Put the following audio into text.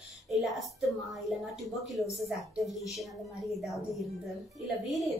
இல்லை அஸ்துமா, இல்லைனா tuberculosis active lesion அந்த மாதிரி ஏதாவது இருந்து, இல்லை வேறு.